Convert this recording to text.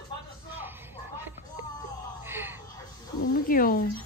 너무 귀여워.